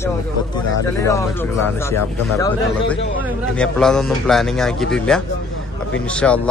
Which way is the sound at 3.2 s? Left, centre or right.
Centre.